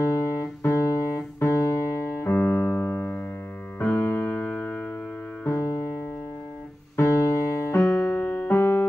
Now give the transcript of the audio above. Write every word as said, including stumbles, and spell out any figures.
(no speech)